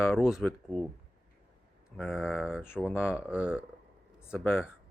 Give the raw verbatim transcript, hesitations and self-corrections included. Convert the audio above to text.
Розвитку, е, що вона е, себе.